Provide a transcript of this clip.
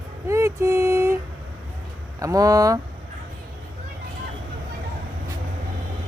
Uchi. Amo.